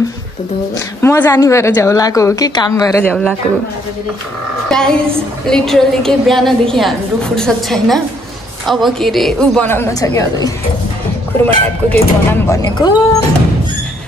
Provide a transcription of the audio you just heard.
म जाने भएर झ्याउ लाएको हो कि काम भएर झ्याउ लाएको हो? गाइज, लिटरली के बिहानदेखि हाम्रो फुर्सद छैन। अब के अरे, ऊ बनाउन छ कि अझै खुर्मा टाइपको केही बनाऊँ भनेको।